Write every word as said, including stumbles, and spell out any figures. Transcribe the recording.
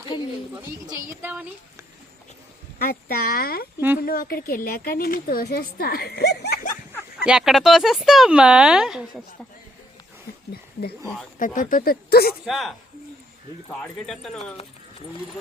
నీకు చెయ్యిద్దామని. అత్త, ఇప్పుడు నువ్వు అక్కడికి వెళ్ళాక నిన్ను తోసేస్తా. ఎక్కడ తోసేస్తావమ్మా? తోసేస్తా. దా, దా, దా. పద, పద, పద, పద. తోసేస్తా. నీకు తాడు కట్టేస్తాను. నువ్వు.